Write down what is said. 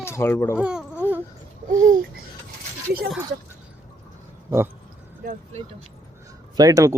ಹೊಳ್ಬಿಡಮ್ಮ. ಹಾಂ, ಫ್ಲೈಟಲ್ಲಿ.